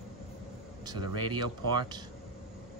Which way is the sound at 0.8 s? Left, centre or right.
Centre.